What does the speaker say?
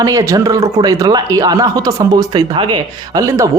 ಮನೆಯ ಜನರೆಲ್ಲರೂ ಕೂಡ ಇದ್ರಲ್ಲ, ಈ ಅನಾಹುತ ಸಂಭವಿಸ್ತಾ ಇದ್ದ ಹಾಗೆ ಅಲ್ಲಿಂದ.